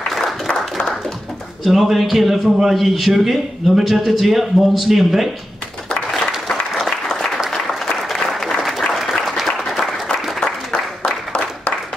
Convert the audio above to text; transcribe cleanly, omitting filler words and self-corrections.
Sen har vi en kille från våra J20, nummer 33, Måns Lindbäck.